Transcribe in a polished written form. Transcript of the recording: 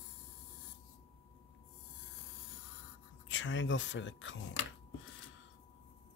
Triangle for the cone.